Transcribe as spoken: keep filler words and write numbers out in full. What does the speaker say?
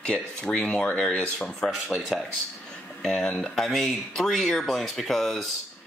Get three more areas from fresh latex. And I made three ear blanks because